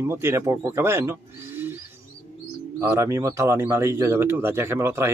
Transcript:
Tiene poco que ver, ¿no? Ahora mismo está el animalillo, ya ves tú, de ayer que me lo traje.